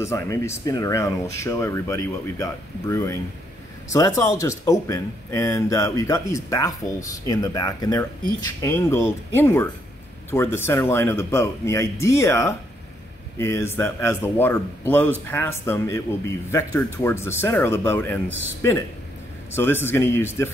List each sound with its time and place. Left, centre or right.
0.0 s speech: centre
19.5 s speech: centre